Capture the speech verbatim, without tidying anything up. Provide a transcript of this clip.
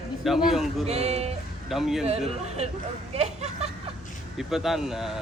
டமியங்குர் டமியங்குர். இப்போ தான்.